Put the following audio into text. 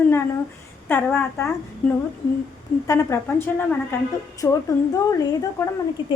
తర్వాత నువ్వు తన ప్రపంచంలో మనకంటూ చోటు ఉందో లేదో కూడా మనకి.